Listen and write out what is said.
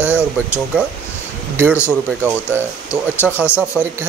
है और बच्चों का 150 रुपये का होता है। तो अच्छा खासा फ़र्क है।